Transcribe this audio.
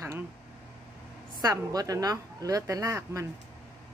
ง ซ้ำเบิดแล้วเนาะ เหลือแต่รากมัน